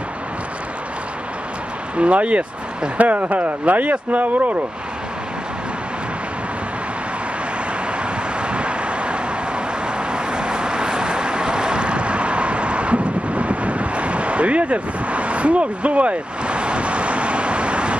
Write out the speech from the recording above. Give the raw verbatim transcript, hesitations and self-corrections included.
Наезд. Наезд на Аврору. Ветер с ног сдувает.